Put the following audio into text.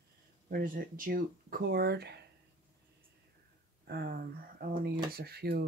What is it? Jute cord. I want to use a few.